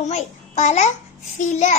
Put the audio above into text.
பல சில.